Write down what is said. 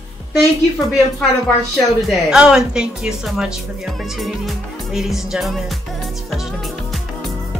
Thank you for being part of our show today. Oh, and thank you so much for the opportunity, ladies and gentlemen. It's a pleasure to meet you.